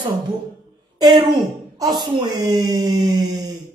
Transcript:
Eru, ọsùn.